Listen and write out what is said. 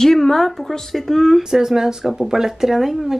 Gymma på crossfiten. Ser ut som jeg skal på ballettrening, men det